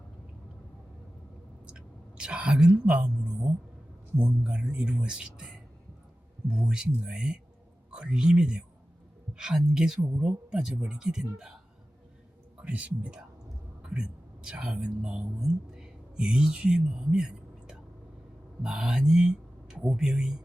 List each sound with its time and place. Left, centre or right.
1.6 s whispering: centre
4.2 s speech: centre
12.6 s speech: centre